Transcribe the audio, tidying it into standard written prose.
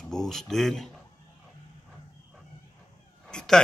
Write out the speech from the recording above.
Bolso dele. E tá.